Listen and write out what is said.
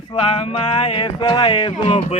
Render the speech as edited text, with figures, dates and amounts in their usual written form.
Ломает свои зубы.